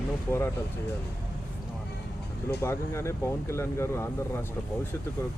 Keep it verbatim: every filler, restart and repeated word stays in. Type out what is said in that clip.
ఎన్నో పోరాటాలు చేయాలి. అందులో భాగంగానే పవన్ కళ్యాణ్ గారు ఆంధ్ర రాష్ట్ర భవిష్యత్తు కొరకు.